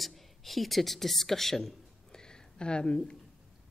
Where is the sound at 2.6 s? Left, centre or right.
Left.